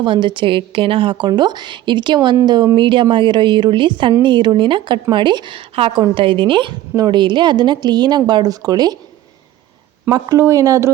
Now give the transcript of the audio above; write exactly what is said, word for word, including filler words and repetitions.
ಒಂದು ಚಕ್ಕೆನ ಹಾಕ್ಕೊಂಡು ಇದಕ್ಕೆ ಒಂದು ಮೀಡಿಯಮ್ ಆಗಿರೋ ಈರುಳ್ಳಿ, ಸಣ್ಣ ಈರುಳ್ಳಿನ ಕಟ್ ಮಾಡಿ ಹಾಕ್ಕೊಳ್ತಾ ಇದ್ದೀನಿ. ನೋಡಿ ಇಲ್ಲಿ ಅದನ್ನು ಕ್ಲೀನಾಗಿ ಬಾಡಿಸ್ಕೊಳ್ಳಿ. ಮಕ್ಕಳು ಏನಾದರೂ.